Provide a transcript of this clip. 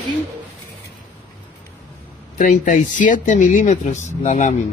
Aquí, 37 milímetros la lámina.